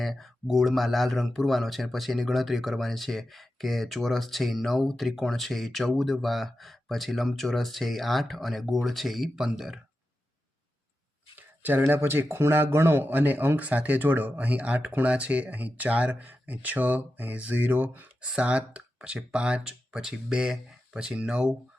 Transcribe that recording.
ગોળમાં લાલ રંગ પૂરવાનો છે અને પછી એની ગણતરી કરવાની છે કે ચોરસ છે એ 9, ત્રિકોણ છે એ 14, પછી લંબચોરસ છે એ 8 અને ગોળ છે એ 15. ચાલો, એના પછી ખૂણા ગણો અને અંક સાથે જોડો. અહીં 8 ખૂણા છે, અહીં 4, અહીં 6, અહીં 0, 7, પછી 5, પછી 2, પછી 9.